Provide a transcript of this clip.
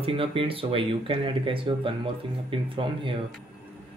Fingerprint, so you can add guys your one more fingerprint from here.